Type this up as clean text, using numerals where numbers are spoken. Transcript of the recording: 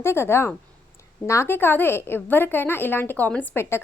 అంతే కదా. నాకే కాదు ఎవరికైనా ఇలాంటి కామెంట్స్ పెట్టకండి.